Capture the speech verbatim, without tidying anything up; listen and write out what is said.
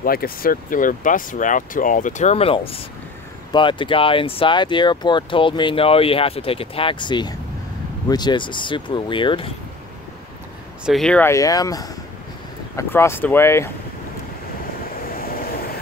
Like a circular bus route to all the terminals. But the guy inside the airport told me, no, you have to take a taxi, which is super weird. So here I am across the way.